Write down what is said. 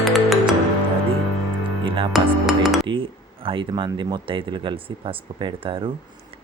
జరుగుతుంది. ఇలా పసుపు పెట్టి 5 మంది ముత్తైదులు కలిసి పసుపు పెడతారు.